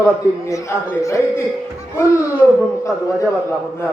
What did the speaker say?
মিন আহলি বাইতি কুল্লুহুম কাদ ওয়াজাবাত লাহুন নার।